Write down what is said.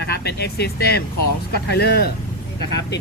นะครับเป็น X System ของ Scott Tyler นะครับติด